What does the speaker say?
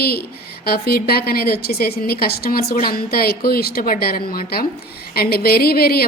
Feedback అనేది వచ్చేసేసింది. Customers కూడా అంత ఎక్కువ ఇష్టపడ్డారనమాట. And very very.